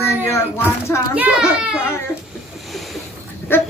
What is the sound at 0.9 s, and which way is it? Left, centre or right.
Speech, left.